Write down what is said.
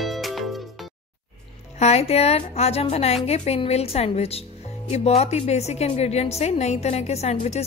Hi there, आज हम बनाएंगे पिनव्हील सैंडविच। ये बहुत ही बेसिक इंग्रेडिएंट से नई तरह के सैंडविचेस।